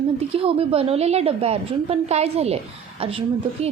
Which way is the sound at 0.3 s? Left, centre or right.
Right.